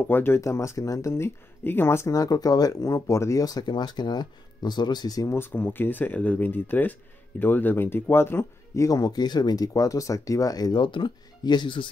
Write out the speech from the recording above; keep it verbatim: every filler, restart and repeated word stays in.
Lo cual yo ahorita más que nada entendí. Y que más que nada creo que va a haber uno por día, o sea que más que nada nosotros hicimos como que dice el del veintitrés y luego el del veinticuatro, y como que dice el veinticuatro se activa el otro y así sucesivamente.